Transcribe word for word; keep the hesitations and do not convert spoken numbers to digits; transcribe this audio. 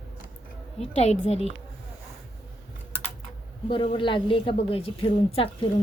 ही tight झाली, बरोबर लागली का बघायची, फिरून चाक फिरून.